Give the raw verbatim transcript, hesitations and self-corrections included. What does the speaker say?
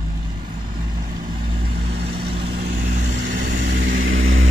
(no speech)